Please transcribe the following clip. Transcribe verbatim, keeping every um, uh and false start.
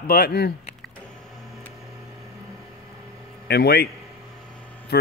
Button and wait.